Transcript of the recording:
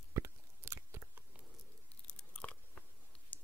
(no speech)